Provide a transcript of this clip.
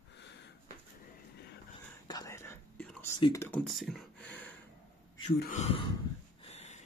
Galera, eu não sei o que tá acontecendo. Juro.